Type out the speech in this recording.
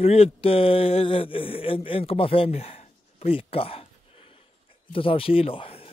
Gryt 1,5 på Ica. 1,5 kilo.